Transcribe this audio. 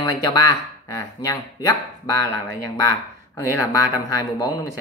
Lên cho 3, nhân gấp 3 lần là nhân 3, có nghĩa là 324 nó sẽ.